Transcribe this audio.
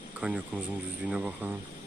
Konyakumuzun düzlüyünə baxın.